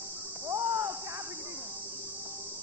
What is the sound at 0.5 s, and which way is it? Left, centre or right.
Cricket, right.